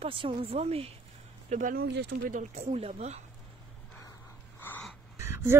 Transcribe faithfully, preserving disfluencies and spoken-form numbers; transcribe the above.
Pas si on voit, mais le ballon il est tombé dans le trou là-bas. Vous